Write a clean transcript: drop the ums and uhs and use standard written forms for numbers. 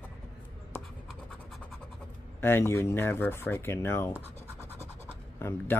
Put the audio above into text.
And you never freaking know. I'm done.